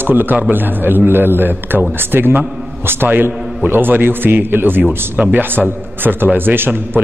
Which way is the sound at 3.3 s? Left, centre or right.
Centre.